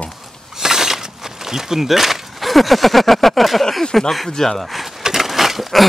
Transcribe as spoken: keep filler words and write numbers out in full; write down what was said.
이쁜데? 나쁘지 않아.